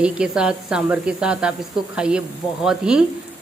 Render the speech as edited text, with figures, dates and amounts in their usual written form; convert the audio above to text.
के साथ, सांभर के साथ आप इसको खाइए, बहुत ही।